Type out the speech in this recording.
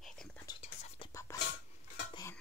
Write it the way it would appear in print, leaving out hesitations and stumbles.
I think that will just serve the purpose. Then.